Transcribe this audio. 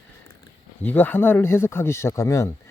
이거 하나를 해석하기 시작하면.